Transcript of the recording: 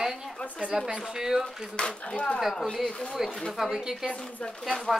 T'as de la peinture, des trucs à coller et tout, et tu peux fabriquer 15 bracelets.